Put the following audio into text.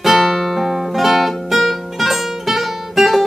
(no speech)